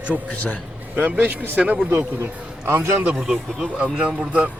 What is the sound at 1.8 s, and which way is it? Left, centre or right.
A man's voice, right.